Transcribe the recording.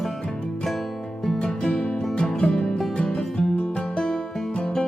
(no speech)